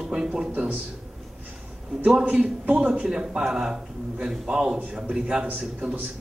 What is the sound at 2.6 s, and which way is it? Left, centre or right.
A man's voice, right.